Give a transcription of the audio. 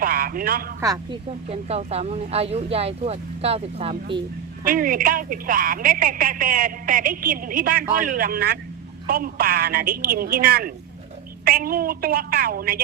93เนาะ ค่ะ พี่ก็เขียน93ตรงนี้อายุยายทวด 93 ปี 93ได้แต่ได้กินที่บ้านพ่อเรืองนะต้มปลานะได้กินที่นั่น แต่งูตัวเก่านะ